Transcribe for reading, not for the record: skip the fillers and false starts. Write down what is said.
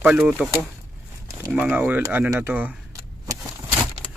Paluto ko. Itong mga ano na to.